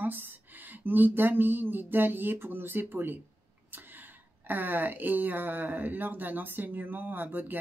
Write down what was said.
Ni d'amis, ni d'alliés pour nous épauler. Lors d'un enseignement à Bodh.